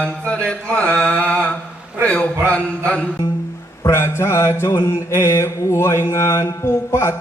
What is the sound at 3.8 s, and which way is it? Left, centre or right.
Mantra, left.